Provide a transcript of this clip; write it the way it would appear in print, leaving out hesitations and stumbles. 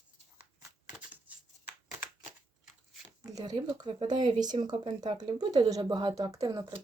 Для рибок випадає вісімка пентаклів. Буде дуже багато активно.